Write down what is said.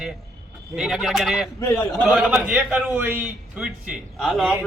2 11 11. તો તમારે જે કરવું હોય એ છૂટ છે. હાલો.